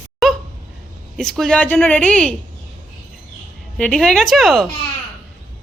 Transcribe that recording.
School যাওয়ার জন্য ready? Ready হয়ে গেছো?